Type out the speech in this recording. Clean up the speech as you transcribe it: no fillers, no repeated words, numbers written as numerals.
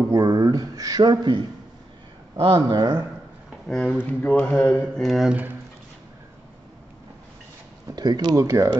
Word Sharpie on there, and we can go ahead and take a look at